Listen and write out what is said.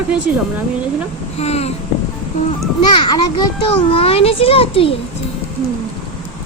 খেয়েছিস আমরা, আমি এনেছিলাম। হ্যাঁ, না, আর আগে তো মা এনেছিল, তুই এনেছিলি। হুম।